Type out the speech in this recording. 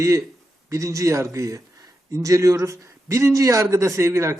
Birinci yargıyı inceliyoruz. Birinci yargıda sevgili